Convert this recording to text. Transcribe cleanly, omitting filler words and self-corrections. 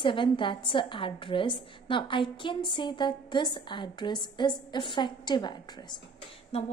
7, that's the address. Now I can say that this address is effective address. Now